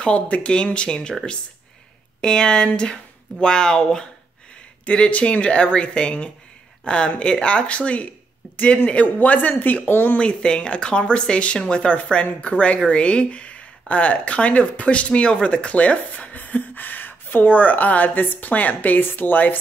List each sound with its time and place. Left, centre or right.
0.0 s speech: left
2.2 s speech: centre
4.8 s speech: left
10.1 s speech: centre; by 19.5 s left